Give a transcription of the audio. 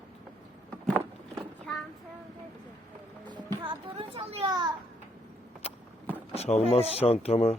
Çantamı çalıyor. Çalmaz çantamı.